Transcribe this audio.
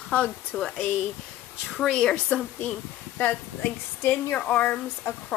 Hug to a tree or something. That extend your arms across.